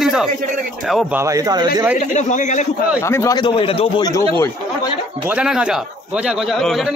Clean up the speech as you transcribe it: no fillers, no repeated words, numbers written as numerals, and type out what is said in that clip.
সব। ও বাবা, এ তো আলাদা। দে ভাই, আমি ব্লগে দেবো, এটা দেবোই দেবোই। গজা না গাঁজা? গজা গজা।